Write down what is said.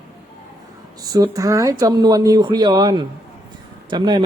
สุดท้ายจำนวนนิวคลีออน จำได้ไหม